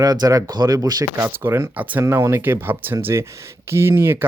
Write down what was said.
যারা ঘরে বসে কাজ করেন আছেন না, অনেকে ভাবছেন যে কি নিয়ে।